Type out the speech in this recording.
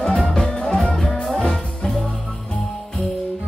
(no speech)